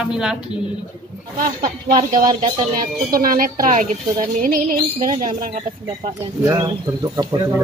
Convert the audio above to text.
Kami lagi. Apa warga-warga tunanetra gitu kan. Ini sebenarnya dalam rangka apa sih Bapak? Ya, bentuk kepedulian.